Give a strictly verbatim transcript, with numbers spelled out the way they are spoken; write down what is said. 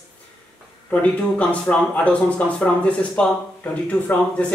twenty-two comes from autosomes comes from this sperm, twenty-two from this.